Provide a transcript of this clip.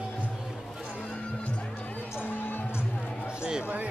Sì.